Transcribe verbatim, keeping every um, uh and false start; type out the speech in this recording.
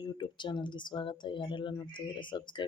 YouTube ಚಾನಲ್ಗೆ ಸ್ವಾಗತ. ಯಾರೆಲ್ಲ ನೋಡ್ತಿದ್ದೀರಾ, ಸಬ್ಸ್ಕ್ರೈಬ್.